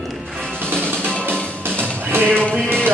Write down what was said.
He'll be.